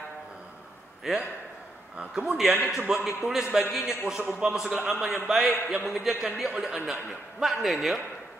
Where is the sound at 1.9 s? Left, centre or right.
Centre.